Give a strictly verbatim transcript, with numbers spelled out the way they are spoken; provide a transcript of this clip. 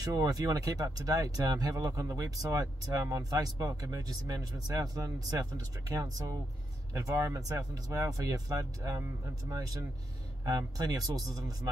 Sure, if you want to keep up to date, um, have a look on the website, um, on Facebook, Emergency Management Southland, Southland District Council, Environment Southland as well for your flood um, information. Um, plenty of sources of information.